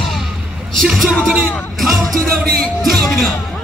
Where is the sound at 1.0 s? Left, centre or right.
Centre.